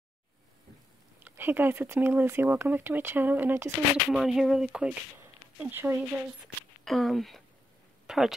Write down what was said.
Hey guys, it's me, Lizzie. Welcome back to my channel, and I just wanted to come on here really quick and show you guys project.